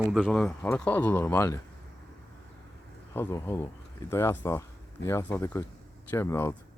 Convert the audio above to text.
Uderzone, ale chodzą normalnie. Chodzą, chodzą. I to jasno, nie jasno, tylko ciemno od.